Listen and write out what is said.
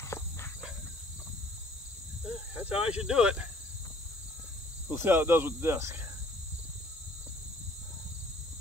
That's how I should do it. We'll see how it does with the disc.